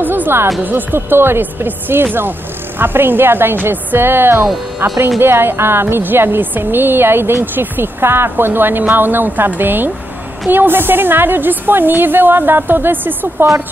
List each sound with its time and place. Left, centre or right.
0.0 s music: right
0.6 s speech: right
0.9 s speech: right